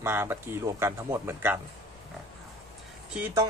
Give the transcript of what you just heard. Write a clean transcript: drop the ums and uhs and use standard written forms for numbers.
มาบัดกรีรวมกันทั้งหมดเหมือนกัน ที่ต้อง